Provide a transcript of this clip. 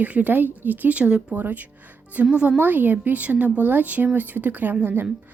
Людей, які жили поруч. Зимова магія більше не була чимось відокремленим.